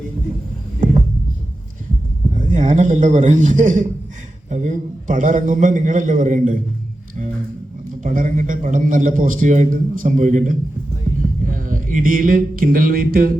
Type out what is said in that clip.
അത് ഞാനല്ലല്ലോ പറയണ്ടേ, അത് പടം ഇറങ്ങുമ്പോൾ നിങ്ങളല്ലേ പറയണ്ടേ. പടം ഇറങ്ങട്ടെ, പടം നല്ല പോസിറ്റീവായിട്ട് സംഭവിക്കട്ടെ. ഇടിയിൽ കിൻഡൽ വെയിറ്റ്.